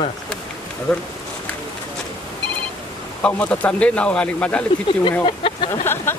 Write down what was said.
हजुर। अब म त चन्दै नहो हालेको मजाले थिच्छु हो।